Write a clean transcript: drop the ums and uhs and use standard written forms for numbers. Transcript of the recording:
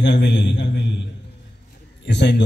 நிகழ்வில் இசைந்து.